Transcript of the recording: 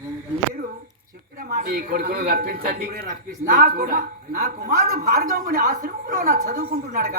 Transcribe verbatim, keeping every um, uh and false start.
మీరు చెప్పిన మాట నీ కొడుకును రప్పించండి. నా కుమార్ నా కుమారుడు భార్గవుని ఆశ్రమంలో నా చదువుకుంటున్నాడు.